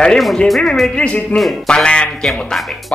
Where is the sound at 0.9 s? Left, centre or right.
Left.